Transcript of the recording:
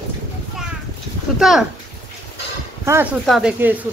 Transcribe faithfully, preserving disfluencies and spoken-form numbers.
सुता, हाँ सुता, देखिए।